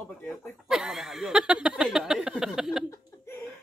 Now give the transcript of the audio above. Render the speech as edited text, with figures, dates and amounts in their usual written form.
Porque este no me salió. Feo ahí.